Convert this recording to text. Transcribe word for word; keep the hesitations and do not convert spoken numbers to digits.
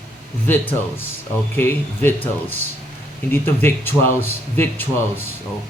Victuals. Okay? Victuals. Hindi to victuals, victuals. Okay.